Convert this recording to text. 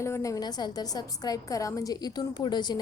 नवीन असाल तर सबस्क्राईब करा, म्हणजे इथून पुढं जे.